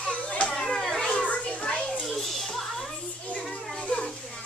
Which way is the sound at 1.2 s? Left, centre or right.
Left.